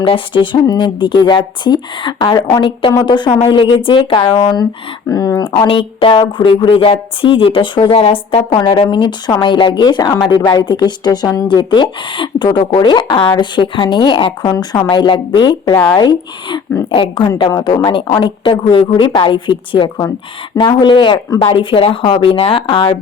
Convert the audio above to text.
আমরা স্টেশনের দিকে যাচ্ছি। আর অনেকটা মতো সময় লেগেছে, কারণ অনেকটা ঘুরে ঘুরে যাচ্ছি। যেটা সোজা রাস্তা 15 মিনিট সময় লাগে আমাদের বাড়ি থেকে স্টেশন যেতে টোটো করে, আর সেখানে এখন সময় লাগবে প্রায় 1 ঘন্টা মতো। মানে অনেকটা ঘুরে ঘুরে বাড়ি ফিরছি এখন, না হলে বাড়ি ফেরা হবে না। আর।